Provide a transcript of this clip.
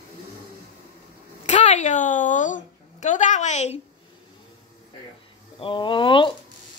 Kyle, go that way. There you go. Oh.